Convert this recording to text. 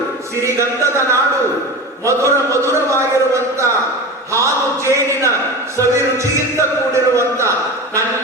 ಸಿರಿಗಂಧದ ನಾಡು, ಮಧುರ ಮಧುರವಾಗಿರುವಂತ ಹಾಲು ಜೇನಿನ ಸವಿರುಚಿಯಿಂದ ಕೂಡಿರುವಂತ ಕನ್ನಡ.